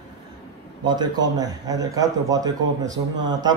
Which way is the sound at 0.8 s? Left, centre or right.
Centre.